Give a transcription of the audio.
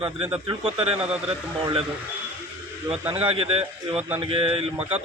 ಅದರಿಂದ ತಿಳ್ಕೊತಾರೆ ಅನ್ನೋದಾದರೆ ತುಂಬ ಒಳ್ಳೆಯದು. ಇವತ್ತು ನನಗಾಗಿದೆ, ಇವತ್ತು ನನಗೆ ಇಲ್ಲಿ ಮಖ.